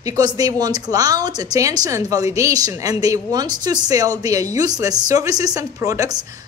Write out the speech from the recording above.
Because they want clout, attention and validation, and they want to sell their useless services and products.